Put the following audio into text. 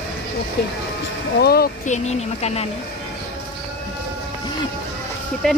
Okey. Okey, ni makanan ni. Kita.